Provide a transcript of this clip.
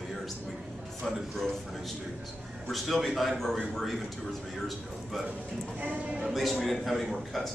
Years that we funded growth for new students. We're still behind where we were even 2 or 3 years ago, but at least we didn't have any more cuts.